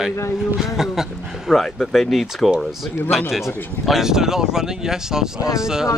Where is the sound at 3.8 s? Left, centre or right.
Centre.